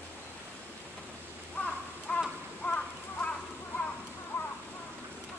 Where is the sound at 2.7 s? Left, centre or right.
Left.